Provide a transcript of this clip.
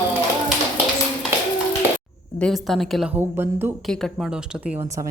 ದೇವಸ್ಥಾನಕ್ಕೆಲ್ಲ ಹೋಗಿ ಬಂದು cake cut ಮಾಡೋ ಅಷ್ಟೊತ್ತಿಗೆ ಒಂದು 7.